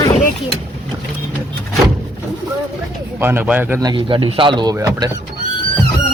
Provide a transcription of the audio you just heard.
બેઠી. અને ભાઈ કરી નાખી ગાડી ચાલુ હવે આપણે.